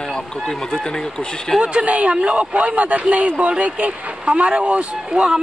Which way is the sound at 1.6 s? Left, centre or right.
Right.